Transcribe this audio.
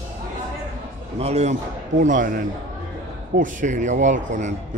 Mä lyön punainen pussiin ja valkoinen.